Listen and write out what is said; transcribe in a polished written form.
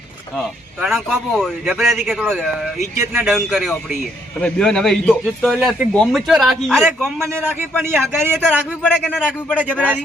હા. તો એના કોપો જબરાથી કે થોડો ઇજ્જત ને ડાઉન કર્યો આપણી. તમે બેન હવે ઈ તો ઇજ્જત તો એટલે તે ગોમ ચો રાખી. અરે ગોમમાં ને રાખવી, પણ એ હગારીએ તો રાખવી પડે કે ના રાખવી પડે જબરાથી?